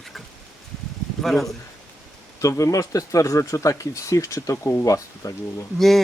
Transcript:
Два рази. То ви можете стверджувати, що так і всіх, чи тільки у вас то так було? Ні.